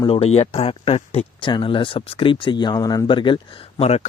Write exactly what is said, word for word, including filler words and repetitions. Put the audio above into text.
நம்மளுடைய tractor tech சேனலை subscribe செய்யாத நண்பர்கள் மறக்காம.